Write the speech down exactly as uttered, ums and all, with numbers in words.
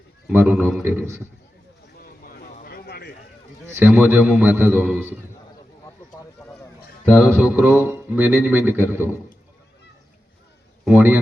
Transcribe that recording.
મારું નામ ડેરું છે. સેમો જેમ હું માતા દોડું છું. તારો છોકરો મેનેજમેન્ટ કરતો. વણિયા.